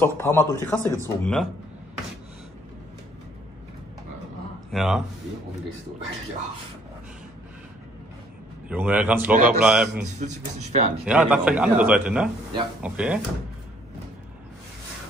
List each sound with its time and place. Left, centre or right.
0.0 s speech: centre
4.7 s a man's voice: centre
8.6 s a man's voice: centre
9.3 s speech: right
9.6 s a man's voice: centre
10.1 s speech: right
11.1 s a man's voice: centre